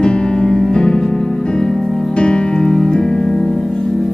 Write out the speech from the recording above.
(no speech)